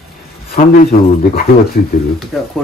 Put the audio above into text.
サンデーションのデカールがついてる。いや、こ